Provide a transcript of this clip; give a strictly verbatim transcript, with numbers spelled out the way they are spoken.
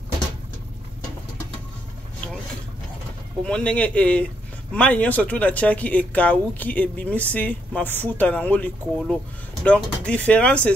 Donc bomoni ndenge e mai nyonso tu natiaki ekawuki, ebimisi mafuta nango likolo. Donc différence.